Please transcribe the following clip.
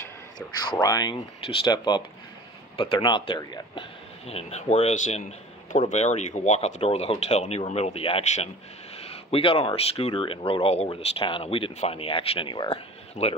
They're trying to step up, but they're not there yet. And whereas in Puerto Vallarta, you could walk out the door of the hotel and you were in the middle of the action. We got on our scooter and rode all over this town, and we didn't find the action anywhere, literally.